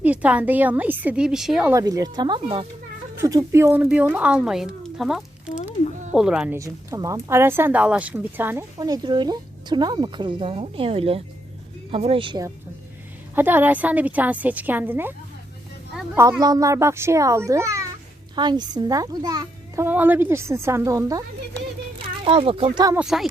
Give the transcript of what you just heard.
Bir tane de yanına istediği bir şeyi alabilir, tamam mı? Tutup bir onu bir onu almayın. Tamam? Olur mu? Olur anneciğim. Tamam. Ara sen de al aşkım bir tane. O nedir öyle? Tırnağın mı kırıldı? O ne öyle? Ha, burayı şey yaptın. Hadi Aral sen de bir tane seç kendine. Ablanlar bak şey aldı. Hangisinden? Bu da. Tamam, alabilirsin sen de ondan. Al bakalım. Tamam, o sen.